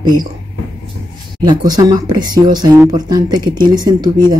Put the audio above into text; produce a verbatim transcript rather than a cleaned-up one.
Apego. La cosa más preciosa e importante que tienes en tu vida.